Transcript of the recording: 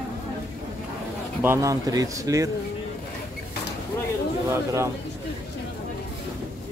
Банан 30 лир. Килограмм.